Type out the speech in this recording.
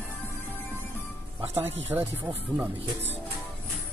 Macht er eigentlich relativ oft, wundert mich jetzt.